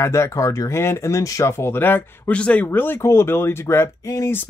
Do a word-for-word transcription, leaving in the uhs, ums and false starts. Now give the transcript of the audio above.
Add that card to your hand and then shuffle the deck, which is a really cool ability to grab any spell.